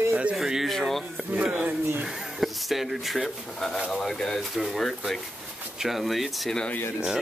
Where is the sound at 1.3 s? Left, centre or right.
Centre.